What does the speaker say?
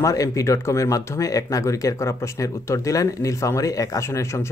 আমার MP.com এর মাধ্যমে এক নাগরিকের করা প্রশ্নের উত্তর দিলেন নীলফামারী ১ আসনের সংসদ।